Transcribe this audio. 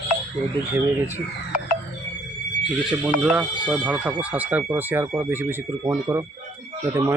রোদে ঘেমে গেছি। ঠিক আছে বন্ধুরা, সবাই ভালো থাকো, সাবস্ক্রাইব করো, শেয়ার করো, বেশি বেশি করে কমেন্ট করো, যাতে।